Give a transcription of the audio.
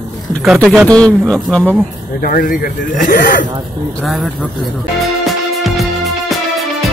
करते क्या थे राम बाबू? डॉक्टरी करते थे। Private doctor.